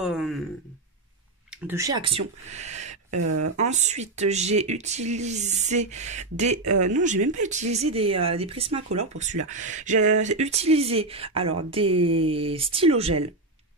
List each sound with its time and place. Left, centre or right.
0.0 s speech: centre
1.7 s speech: centre
3.1 s speech: right
3.5 s speech: centre